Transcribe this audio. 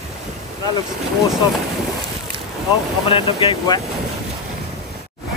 That looks awesome. Oh, I'm gonna end up getting wet.